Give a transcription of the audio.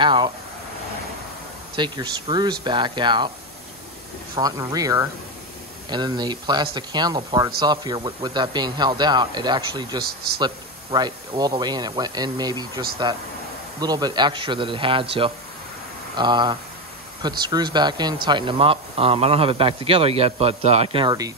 Out, take your screws back out, front and rear, and then the plastic handle part itself here, with that being held out, it actually just slipped right all the way in. It went in maybe just that little bit extra that it had to. Put the screws back in, tighten them up. I don't have it back together yet, but I can already